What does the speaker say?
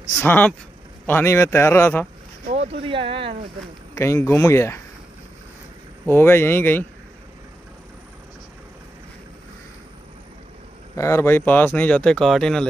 सांप पानी में तैर रहा था, कहीं गुम गया होगा यहीं कहीं। यार भाई पास नहीं जाते, काट ही ना ले।